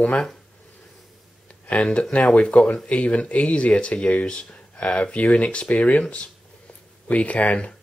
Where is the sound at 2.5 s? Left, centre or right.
Left.